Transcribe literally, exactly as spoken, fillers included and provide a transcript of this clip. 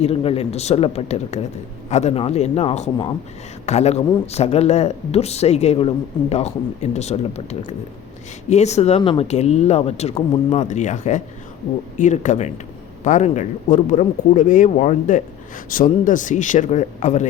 இருங்கள் என்று சொல்லப்பட்டிருக்கிறது. அதனால் என்ன ஆகுமாம்? கலகமும் சகல துர்செய்கைகளும் உண்டாகும் என்று சொல்லப்பட்டிருக்கிறது. இயேசுதான் நமக்கு எல்லாவற்றிற்கும் முன்மாதிரியாக இருக்க வேண்டும். பாருங்கள், ஒரு புறம் கூடவே வாழ்ந்த சொந்த சீஷர்கள் அவரை.